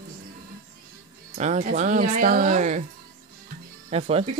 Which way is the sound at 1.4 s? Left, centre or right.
Right.